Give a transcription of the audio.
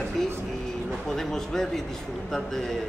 Aquí y lo podemos ver y disfrutar de.